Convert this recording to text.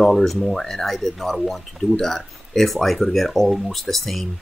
more, and I did not want to do that if I could get almost the same.